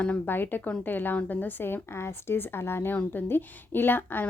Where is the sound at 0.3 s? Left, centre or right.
Left.